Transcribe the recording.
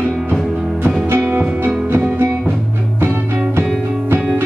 (no speech)